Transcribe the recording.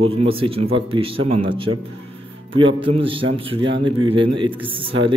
Bozulması için ufak bir işlem anlatacağım. Bu yaptığımız işlem Süryani büyülerini etkisiz hale